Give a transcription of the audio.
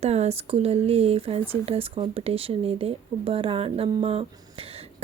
ಸ್ಕೂಲಲ್ಲಿ fancy dress competition ಇದೆ. ಒಬ್ಬ ನಮ್ಮ.